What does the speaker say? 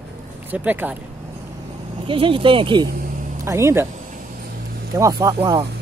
Ser precária. Aqui a gente tem aqui ainda, tem uma